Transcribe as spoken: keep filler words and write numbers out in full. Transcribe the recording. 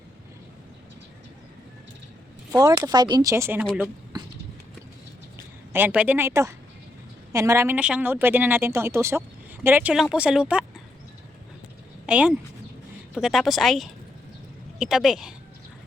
four to five inches ay nahulog. Ayan, pwede na ito. Ayan, marami na siyang node. Pwede na natin itong itusok. Diretso lang po sa lupa. Ayan. Pagkatapos ay itabi.